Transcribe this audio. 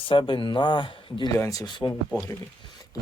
Себе на ділянці в своєму погребі.